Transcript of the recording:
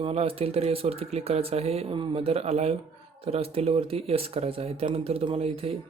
तुम्हाला असतील तर येसवरती क्लिक करायचं आहे. मदर अलाइव्ह तर असतीलवरती येस करायचं आहे. त्यानंतर तुम्हाला इथे.